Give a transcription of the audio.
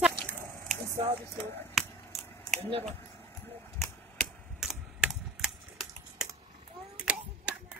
Bir sağ bir sol. Önüne bak.